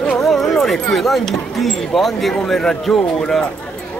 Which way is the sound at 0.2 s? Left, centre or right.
Centre.